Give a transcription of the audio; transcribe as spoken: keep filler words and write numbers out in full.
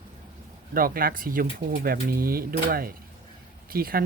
ดอกรักสีชมพูแบบนี้ด้วย ที่ขั้น